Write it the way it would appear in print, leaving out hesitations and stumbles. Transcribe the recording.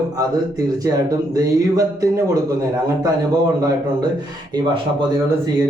അത് തീർച്ചയായിട്ടും ദൈവത്തിന് കൊടുക്കുന്നതിന് അങ്ങനത്തെ അനുഭവം ഉണ്ടായിട്ടുണ്ട്. ഈ ഭക്ഷണപ്പൊതികൾ.